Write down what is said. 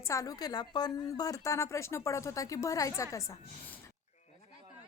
चालू केला, पण भरताना प्रश्न पडत होता की भरायचा कसा.